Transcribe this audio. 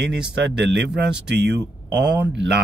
Minister deliverance to you online.